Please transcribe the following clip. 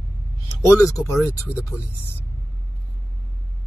Always cooperate with the police.